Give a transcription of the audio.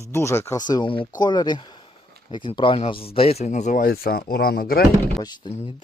В дуже красивому кольорі. Як він правильно здається, він називається Urano Grey. Бачите, ніде.